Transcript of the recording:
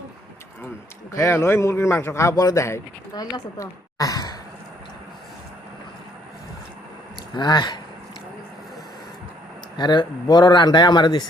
খেয়ে নই মুরগির মাংস খাওয়া পরে দেখাই। আরে বড় রান্ডাই আমার দিছে।